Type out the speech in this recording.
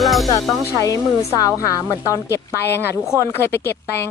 เราจะต้องใช้มือซาวหาเหมือนตอนเก็บแตงอ่ะทุกคนเคยไปเก็บแตง